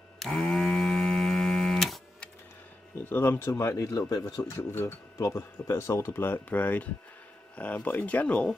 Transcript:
So them two might need a little bit of a touch up with a blob, a bit of solder braid. But in general,